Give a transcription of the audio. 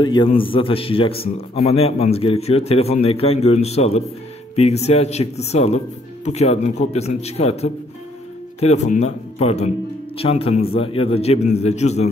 Yanınızda taşıyacaksınız. Ama ne yapmanız gerekiyor? Telefonun ekran görüntüsü alıp, bilgisayar çıktısı alıp, bu kağıdın kopyasını çıkartıp telefonla, pardon, çantanızda ya da cebinizde, cüzdanınızda.